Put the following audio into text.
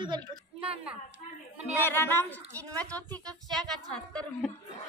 ना ना। मेरा नाम सचिन, मैं चौथी कक्षा का छात्र हूँ।